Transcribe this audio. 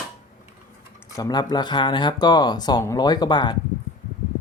สำหรับราคานะครับก็ 200 กว่าบาท